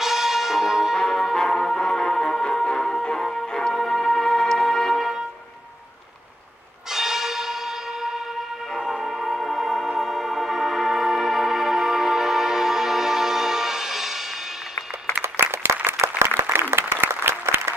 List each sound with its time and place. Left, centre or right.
0.0 s brass instrument: centre
1.3 s music: centre
6.9 s church bell: centre
8.8 s music: centre
15.6 s applause: right
16.0 s applause: right
16.7 s applause: right